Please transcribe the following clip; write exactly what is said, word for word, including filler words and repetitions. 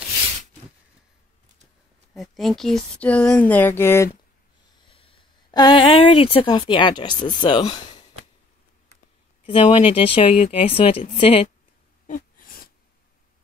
I think he's still in there good. Uh, I already took off the addresses, so. 'Cause I wanted to show you guys what it said.